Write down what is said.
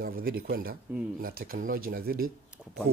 Zinavyozidi kwenda na teknoloji inazidi.